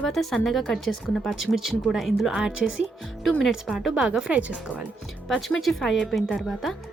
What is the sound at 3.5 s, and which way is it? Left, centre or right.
Speech, centre.